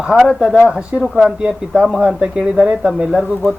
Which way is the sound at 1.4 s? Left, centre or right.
Centre.